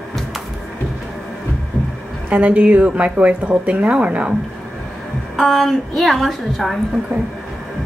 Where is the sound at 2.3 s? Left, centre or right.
Right.